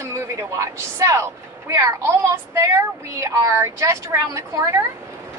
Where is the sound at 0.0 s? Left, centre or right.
Right.